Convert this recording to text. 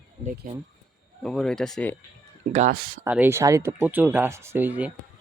দেখেন উপর হইতাছে গাছ, আর এই সারিতে প্রচুর গাছ আছে ওই যে।